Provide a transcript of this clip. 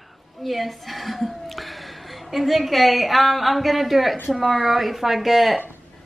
Yes. It's okay. I'm gonna do it tomorrow if I get.